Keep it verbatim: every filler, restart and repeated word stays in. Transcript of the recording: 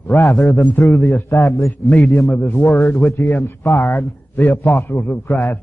rather than through the established medium of His Word, which He inspired the apostles of Christ.